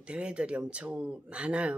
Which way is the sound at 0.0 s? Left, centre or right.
Right.